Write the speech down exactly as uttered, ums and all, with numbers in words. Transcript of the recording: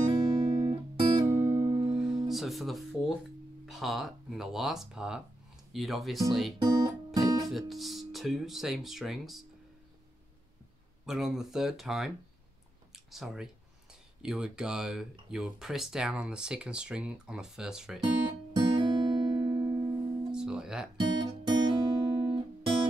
So for the fourth part and the last part, you'd obviously pick the two same strings, but on the third time, sorry, you would go, you would press down on the second string on the first fret. So like that.